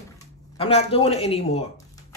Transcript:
I'm not doing it anymore.